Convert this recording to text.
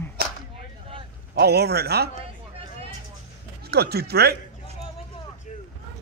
All over it, huh? Let's go 2-3.